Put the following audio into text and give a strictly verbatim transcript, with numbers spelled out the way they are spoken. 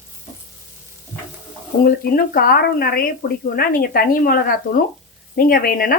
உங்களுக்கு இன்னும் காரம் நிறைய பிடிக்கும்னா நீங்கள் தனி மிளகாத்தூளும் நீங்கள் வேணும்னா.